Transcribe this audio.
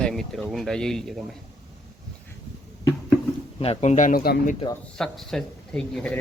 મિત્રો, કુંડા જોઈ લ્યો તમે. ના, કુંડાનું કામ મિત્રો સક્સેસ થઈ ગયું છે.